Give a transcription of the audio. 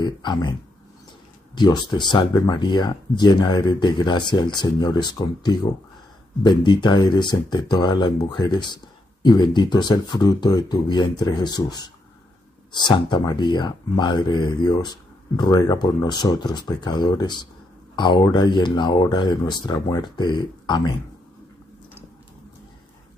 Amén. Dios te salve María, llena eres de gracia, el Señor es contigo. Bendita eres entre todas las mujeres, y bendito es el fruto de tu vientre Jesús. Santa María, Madre de Dios, ruega por nosotros pecadores, ahora y en la hora de nuestra muerte. Amén.